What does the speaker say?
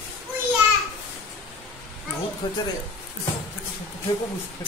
बहुत खच्चर है। फेंको।